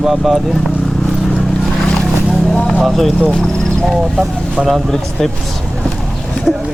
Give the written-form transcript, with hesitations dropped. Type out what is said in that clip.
Baba din. Kaso ito, 100 steps.